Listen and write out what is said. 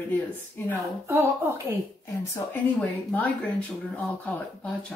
It is, you know. Oh, okay. And so anyway, my grandchildren all call it Bacha.